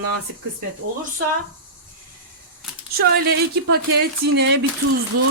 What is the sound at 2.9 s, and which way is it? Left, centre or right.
Speech, right.